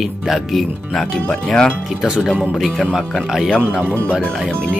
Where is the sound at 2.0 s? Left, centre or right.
Centre.